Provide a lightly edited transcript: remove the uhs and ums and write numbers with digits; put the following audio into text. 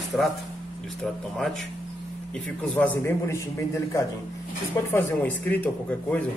Extrato, do extrato de tomate. E fica uns vasinhos bem bonitinhos, bem delicadinho. Vocês podem fazer uma escrita ou qualquer coisa.